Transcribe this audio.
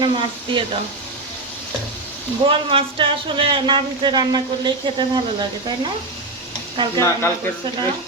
মাছ দিয়ে দাও। বোয়াল মাছটা আসলে না ভিজে রান্না করলেই খেতে ভালো লাগে, তাই না? কালকে রান্না করছে না?